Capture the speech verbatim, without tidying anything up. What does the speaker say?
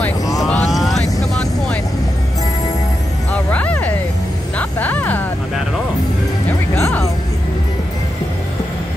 Come on, coin. Come on, coin. All right. Not bad. Not bad at all. There we go.